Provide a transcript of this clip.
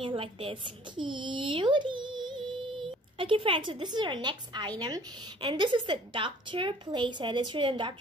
Like this cutie. Okay friends, so this is our next item, and this is the Doctor playset. It's written Dr.